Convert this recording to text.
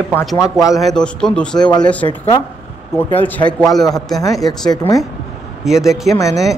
पांचवा कॉइल है दोस्तों दूसरे वाले सेट का। टोटल 6 कॉइल रहते हैं एक सेट में। ये देखिए मैंने